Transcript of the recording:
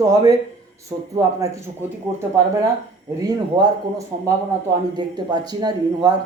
হবে, শত্রু আপনার কিছু ক্ষতি করতে পারবে না। ঋণ হওয়ার কোনো সম্ভাবনা তো আমি দেখতে পাচ্ছি না, ঋণ হওয়ার।